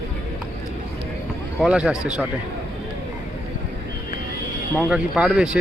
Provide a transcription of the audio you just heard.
পলাশ আসছে শটে। মঙ্কা কি পারবে?